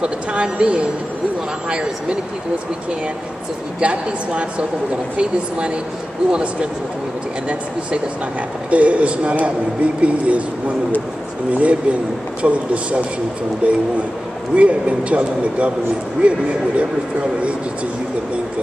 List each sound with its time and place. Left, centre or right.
0.0 s speech: right
3.8 s speech: right
8.6 s speech: right
11.5 s speech: right